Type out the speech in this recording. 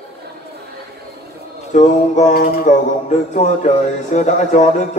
Chúng con cầu cùng Đức Chúa Trời xưa đã cho Đức.